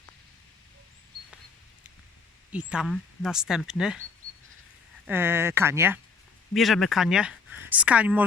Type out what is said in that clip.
I tam następny kanie. Bierzemy kanie. Z kań.